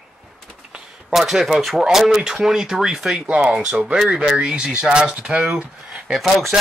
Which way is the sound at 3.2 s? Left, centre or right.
Right.